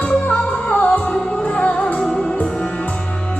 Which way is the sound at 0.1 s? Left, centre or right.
Left.